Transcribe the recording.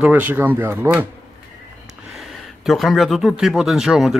Dovessi cambiarlo, eh. Ti ho cambiato tutti i potenziometri.